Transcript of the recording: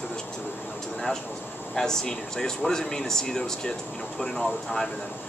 To the nationals as seniors. I guess, what does it mean to see those kids, put in all the time and then